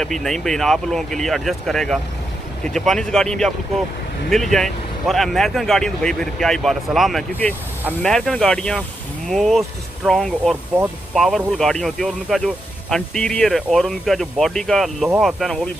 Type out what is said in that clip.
अभी नहीं भाई ना आप लोगों के लिए एडजस्ट करेगा कि जापानीज़ गाड़ियाँ भी आप लोग को मिल जाएँ और अमेरिकन गाड़ियाँ तो भाई फिर क्या ही बात है, सलाम है, क्योंकि अमेरिकन गाड़ियाँ मोस्ट स्ट्रॉन्ग और बहुत पावरफुल गाड़ियाँ होती हैं और उनका जो इंटीरियर और उनका जो बॉडी का लोहा होता है ना वो भी।